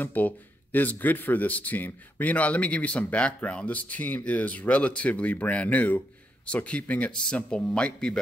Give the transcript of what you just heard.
Simple is good for this team. But you know, let me give you some background. This team is relatively brand new, so keeping it simple might be better.